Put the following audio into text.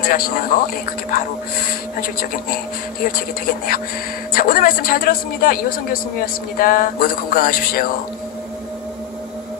하시는 거, 예, 그게 바로 현실적인 해결책이 되겠네요. 자, 오늘 말씀 잘 들었습니다. 이호선 교수님이었습니다. 모두 건강하십시오.